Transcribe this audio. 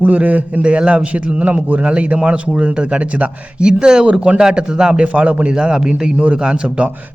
குளிர் இந்த எல்லா விஷயத்துலேருந்தும் நமக்கு ஒரு நல்ல இதமான சூழல்ன்றது கிடச்சி தான். இந்த ஒரு கொண்டாட்டத்தை தான் அப்படியே ஃபாலோ பண்ணியிருக்காங்க அப்படின்ற இன்னொரு கான்செப்டும்.